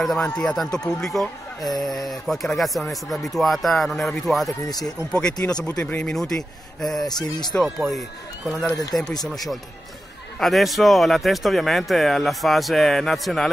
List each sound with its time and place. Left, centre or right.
0.0 s speech: centre
5.1 s speech: centre
6.1 s speech: centre
7.1 s speech: left
8.9 s speech: centre